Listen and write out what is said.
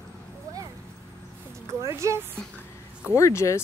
Where? It's gorgeous. Gorgeous?